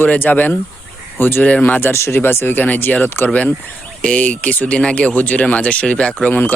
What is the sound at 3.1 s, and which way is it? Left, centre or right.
Speech, left.